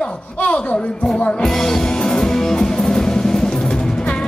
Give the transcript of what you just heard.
All going forward.